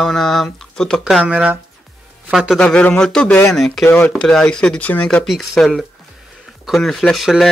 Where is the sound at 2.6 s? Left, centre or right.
Centre.